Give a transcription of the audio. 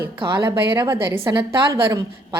காலபைரவ தரிசனத்தால் வரும்.